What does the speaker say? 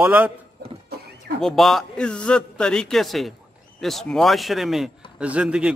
दौलत वो बाइज़्ज़त तरीके से इस मुआशरे में ज़िंदगी।